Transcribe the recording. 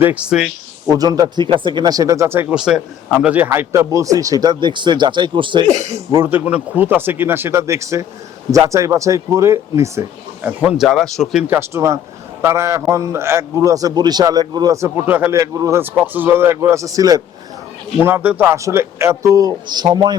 দেখছে, ওজনটা ঠিক আছে কিনা সেটা যাচাই করছে, আমরা যে হাইটটা বলছি সেটা দেখছে, যাচাই করছে, গরুতে কোনো খুঁত আছে কিনা সেটা দেখছে, যাচাই বাছাই করে নিছে। এখন যারা শৌখিন কাস্টমার তারা এখন এক গরু আছে বরিশাল, এক গরু আছে পটুয়াখালী, এক গরু আছে কক্সবাজার, এক গরু আছে সিলেট। ওনাদের তো আসলে এত সময়।